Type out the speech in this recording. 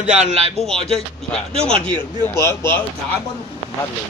Giờ lại bố bỏ chứ. Nếu mà gì được bữa thả mất. Mất.